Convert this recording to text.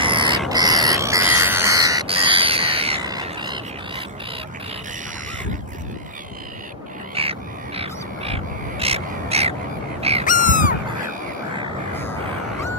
(no speech)